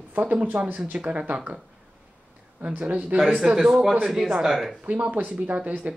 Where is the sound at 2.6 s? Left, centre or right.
Right.